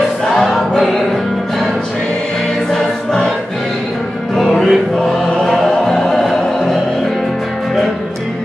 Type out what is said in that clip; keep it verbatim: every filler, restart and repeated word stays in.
Hour that Jesus might be glorified. And